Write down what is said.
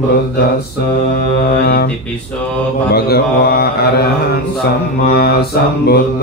Sammāsambuddhassa. Itipi so bhagavā arahaṃ sammāsambuddho